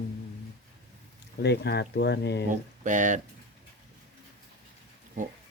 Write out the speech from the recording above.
เลขห้าตัวนี่ 68 6